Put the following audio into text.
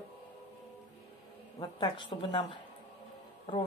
Вот так, чтобы нам ровно.